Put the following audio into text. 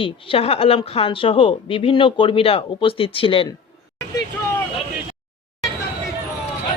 শাহ আলম খান সহ বিভিন্ন কর্মীরা উপস্থিত ছিলেন।